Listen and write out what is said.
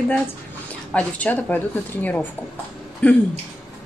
Дать. А девчата пойдут на тренировку.